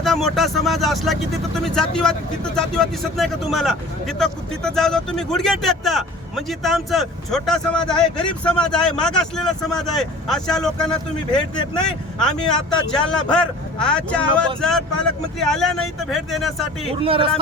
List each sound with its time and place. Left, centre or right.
0.0 s speech: centre
12.9 s speech: centre
17.0 s speech: centre